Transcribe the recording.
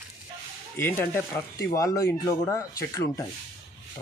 ఏంటంటే ప్రతి వాళ్ళ ఇంట్లో కూడా చెట్లు ఉంటాయి.